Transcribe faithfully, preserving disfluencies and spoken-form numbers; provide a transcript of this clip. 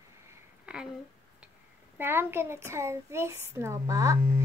And now I'm going to turn this knob up.